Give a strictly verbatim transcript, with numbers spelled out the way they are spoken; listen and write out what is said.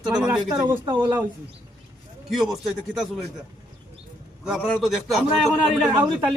মানে রাস্তার অবস্থা ওলা হয়েছে। কি অবস্থা এটা? কিতা চলে এটা? আপনারা তো দেখতে আমরা এখন আর আউরি।